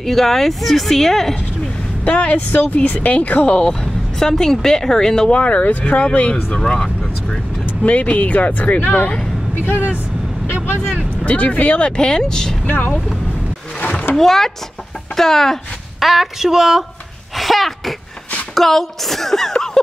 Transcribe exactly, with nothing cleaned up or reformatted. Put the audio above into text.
You guys, do you see it? That is Sophie's ankle. Something bit her in the water. It was probably Maybe it was the rock that scraped it. Maybe he got scraped No, by. because it's, it wasn't. Did you feel it pinch? No. What the actual heck, goats?